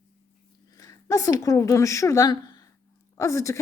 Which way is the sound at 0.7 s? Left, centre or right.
Centre.